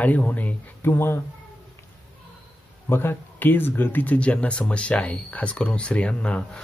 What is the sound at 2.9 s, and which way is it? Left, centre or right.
Speech, left.